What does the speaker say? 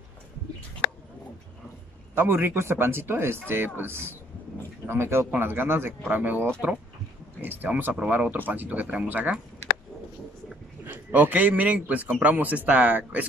Está muy rico este pancito, pues no me quedo con las ganas de comprarme otro. Vamos a probar otro pancito que traemos acá. Ok, miren, pues compramos esta, es